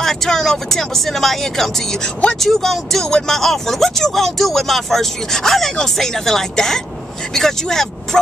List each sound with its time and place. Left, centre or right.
0.0 s speech: centre